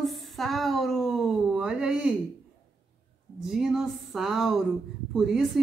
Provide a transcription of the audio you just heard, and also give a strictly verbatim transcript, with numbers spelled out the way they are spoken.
Dinossauro, olha aí, dinossauro. Por isso